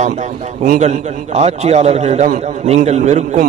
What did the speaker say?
உங்கள் ஆட்சியாளர்களிடம் நீங்கள் வெறுக்கும்.